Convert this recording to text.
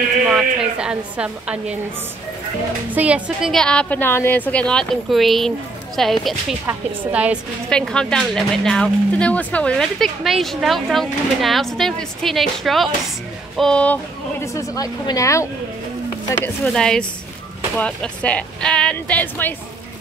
Tomatoes and some onions. So yes, we can get our bananas. We're going to like them green. So get 3 packets of those. It's been calmed down a little bit now. Don't know what's wrong with it. We had a big major meltdown coming out. So I don't know if it's teenage drops or it just doesn't like coming out. So I get some of those. Work, that's it. And there's my